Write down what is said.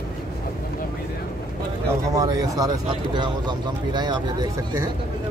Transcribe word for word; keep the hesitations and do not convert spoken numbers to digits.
अब हमारे ये सारे साथी जो है वो ज़मज़म पी रहे हैं, आप ये देख सकते हैं।